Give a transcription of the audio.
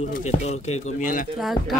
Que todo lo que comía la.